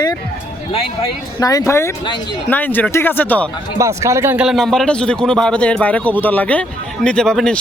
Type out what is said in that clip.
95 95 90। ঠিক আছে তো? বাস, খালেক আঙ্কেলের নাম্বার এটা। যদি কোনো ভাবে এর বাইরে কবুতর লাগে নিতে পারবেন।